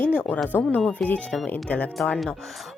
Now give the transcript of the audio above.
У розумному, фізичному, інтелектуально.